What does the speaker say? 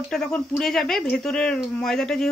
তখন পুড়ে যাবে, ভেতরের ময়দাটা।